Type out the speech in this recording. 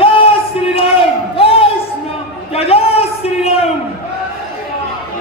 Shri Ram, Jai Shri Ram.